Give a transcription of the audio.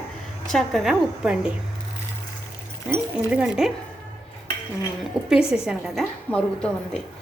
చక్కగా ఉప్పు అండి, ఎందుకంటే ఉప్పు వేసేసాను కదా, మరుగుతూ ఉంది.